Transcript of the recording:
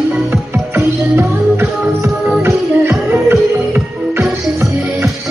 今生能够做你的儿女，更是前。